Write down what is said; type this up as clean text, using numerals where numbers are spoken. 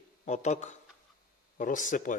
Отак розсипається.